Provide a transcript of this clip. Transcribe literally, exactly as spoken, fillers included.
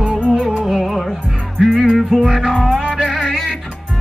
Even when heartache.